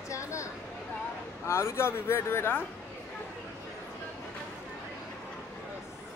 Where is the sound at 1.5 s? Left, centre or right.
Left.